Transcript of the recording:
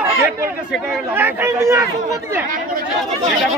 কে করেছে সেটা।